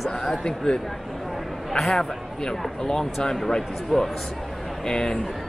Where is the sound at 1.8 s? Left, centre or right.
Centre.